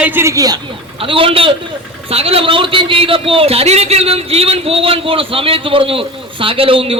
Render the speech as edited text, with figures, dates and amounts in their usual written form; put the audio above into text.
അയച്ചിരിക്കുക. അതുകൊണ്ട് സകല പ്രവൃത്തിയും ചെയ്തപ്പോൾ ശരീരത്തിൽ നിന്ന് ജീവൻ പോകാൻ പോണ സമയത്ത് പറഞ്ഞു, സകലവും നീ.